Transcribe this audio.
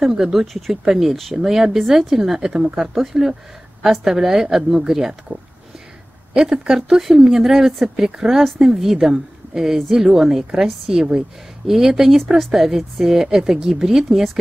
Этом году чуть-чуть помельче, но я обязательно этому картофелю оставляю одну грядку. Этот картофель мне нравится прекрасным видом, зеленый, красивый. И это неспроста, ведь это гибрид нескольких.